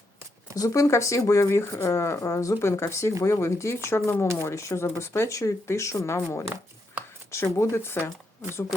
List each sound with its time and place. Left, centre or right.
0.5 s speech: left